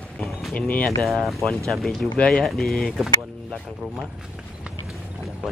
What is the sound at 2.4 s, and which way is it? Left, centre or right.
Speech, centre.